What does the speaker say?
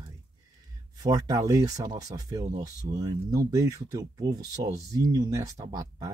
Fortaleça a nossa fé, o nosso ânimo. Não deixe o teu povo sozinho nesta batalha.